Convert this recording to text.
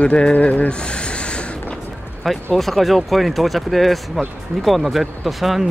です。はい、大阪城公園に到着です。今ニコンの Z30。